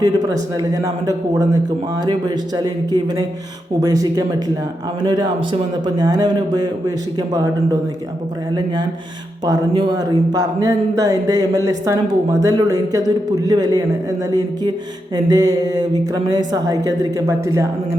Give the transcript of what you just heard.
ഒരു പ്രശ്നമല്ല, ഞാൻ അവന്റെ കൂടെ നിൽക്കും. ആരെ ഉപേക്ഷിച്ചാലും എനിക്ക് ഇവനെ ഉപേക്ഷിക്കാൻ പറ്റില്ല. അവനൊരു ആവശ്യം വന്നപ്പോൾ ഞാൻ അവനെ ഉപേക്ഷിക്കാൻ പാടുണ്ടോ എന്ന് ചോദിക്കും. അപ്പോൾ പറയാം, അല്ല ഞാൻ പറഞ്ഞു അറിയും, പറഞ്ഞാൽ എന്താ എന്റെ MLA സ്ഥാനം പോകും, അതല്ലേ ഉള്ളൂ, എനിക്കതൊരു പുല്ല് വിലയാണ്. എന്നാലും എനിക്ക് എന്റെ വിക്രമിനെ സഹായിക്കാതിരിക്കാൻ പറ്റില്ല എന്നിങ്ങനെ.